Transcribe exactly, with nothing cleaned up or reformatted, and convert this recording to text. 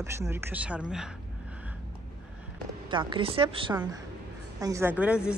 В Риксошарме. Так, ресепшн. Я не знаю, говорят, здесь.